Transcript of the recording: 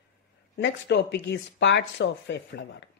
Next topic is parts of a flower.